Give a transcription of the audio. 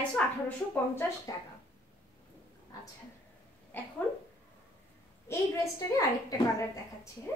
1850 টাকা। আচ্ছা, এখন এই ড্রেসটারই আরেকটা কালার দেখাচ্ছি। হ্যাঁ।